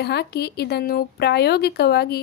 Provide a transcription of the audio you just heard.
ಹಾಕಿ ಇದನ್ನು ಪ್ರಾಯೋಗಿಕವಾಗಿ.